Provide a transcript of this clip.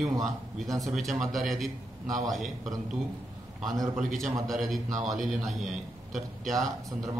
किंवा विधानसभेच्या मतदार यादीत नाव आहे परंतु महानगरपालिकेच्या मतदार यादीत नाव आलेले नाही आहे, तर त्या संदर्भात.